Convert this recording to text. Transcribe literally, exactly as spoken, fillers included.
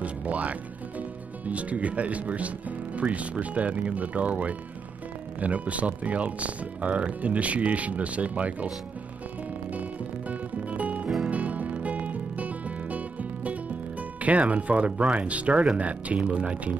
Was black. These two guys were priests were standing in the doorway, and it was something else, our initiation to Saint Michael's. Cam and Father Brian starred in that team of nineteen.